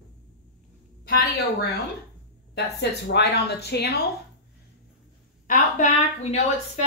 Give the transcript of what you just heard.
Patio room that sits right on the channel. Out back, we know it's